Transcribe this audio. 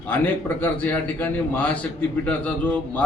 अनेक प्रकारचे या ठिकाणी महाशक्तीपीठाचा जो.